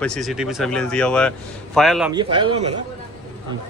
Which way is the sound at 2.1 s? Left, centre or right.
Centre.